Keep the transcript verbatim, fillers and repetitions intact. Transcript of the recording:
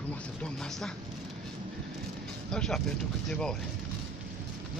Frumoasă toamna asta. Așa, pentru câteva ore.